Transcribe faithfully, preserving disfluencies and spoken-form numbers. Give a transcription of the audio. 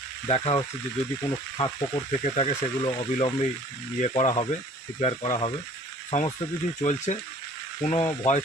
দেখা হচ্ছে যে যদি কোনো ফাঁক ফোকর থেকে থাকে, সেগুলো অবিলম্বেই ইয়ে করা হবে, রিপেয়ার করা হবে। সমস্ত কিছুই চলছে, কোনো ভয়।